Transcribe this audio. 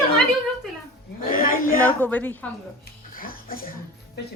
नको बरी.